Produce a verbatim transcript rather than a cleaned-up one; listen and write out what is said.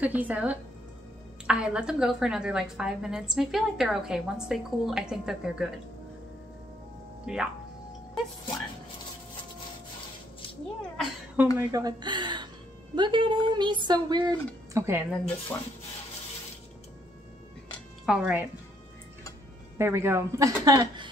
Cookies out. I let them go for another like five minutes and I feel like they're okay. Once they cool, I think that they're good. Yeah. This one. Yeah. Oh my god. Look at him. He's so weird. Okay, and then this one. All right. There we go.